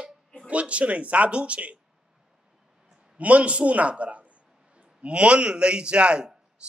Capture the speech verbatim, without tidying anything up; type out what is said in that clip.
કુછ નહીં. સાધુ છે. મન શું ના કરાવે? મન લઈ જાય.